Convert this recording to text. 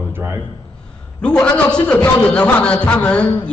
Drive. 如果按照这个标准的话呢，他们。